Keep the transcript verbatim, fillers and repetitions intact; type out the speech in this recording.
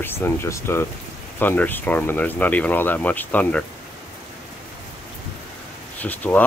Than just a thunderstorm, and there's not even all that much thunder. It's just a lot.